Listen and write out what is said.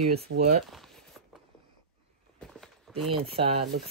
Here's what the inside looks